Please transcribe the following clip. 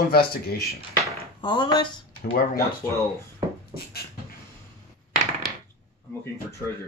Investigation. All of us? Got Whoever wants to. 12. I'm looking for treasure.